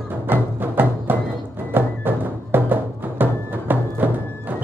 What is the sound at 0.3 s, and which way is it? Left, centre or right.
Music, right.